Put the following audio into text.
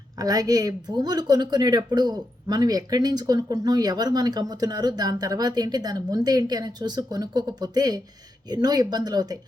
అలాగే భూములు కొనుక్కునేటప్పుడు మనం ఎక్కడి నుంచి కొనుక్కుంటున్నాం, ఎవరు మనకు అమ్ముతున్నారు, దాని తర్వాత ఏంటి, దాని ముందేంటి అని చూసి కొనుక్కోకపోతే ఎన్నో ఇబ్బందులు అవుతాయి.